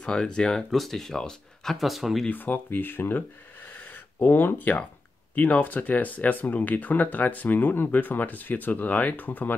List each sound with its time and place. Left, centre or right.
0.0 s speech: centre
0.7 s speech: centre
2.2 s speech: left
3.7 s a sound: left
4.3 s speech: left